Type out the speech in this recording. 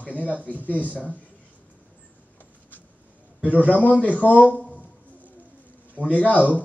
Genera tristeza, pero Ramón dejó un legado.